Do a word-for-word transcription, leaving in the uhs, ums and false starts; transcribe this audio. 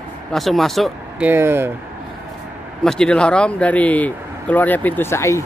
Langsung masuk ke Masjidil Haram dari keluarnya pintu sa'i.